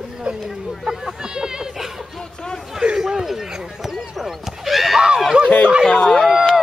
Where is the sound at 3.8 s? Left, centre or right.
Centre.